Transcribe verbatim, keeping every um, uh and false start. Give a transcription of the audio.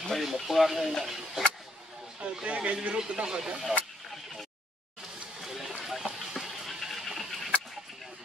ហើយមួយពាន់ហើយណា ទេគេវារត់ទៅដល់ហើយ។